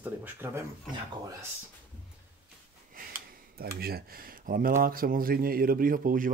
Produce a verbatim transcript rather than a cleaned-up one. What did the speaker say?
Tady oškrabem nějakou res. Takže lamelák samozřejmě je dobrý ho používat.